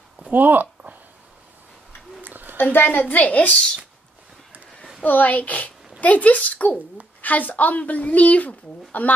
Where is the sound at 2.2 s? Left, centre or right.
Right.